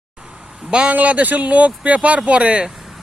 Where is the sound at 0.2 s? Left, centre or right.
Centre.